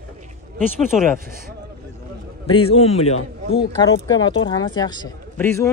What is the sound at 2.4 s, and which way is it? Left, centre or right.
Speech, centre.